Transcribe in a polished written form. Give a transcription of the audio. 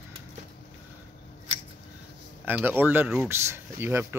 And the older roots you have to